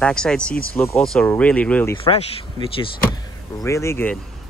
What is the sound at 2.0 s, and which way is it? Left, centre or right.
Speech, centre.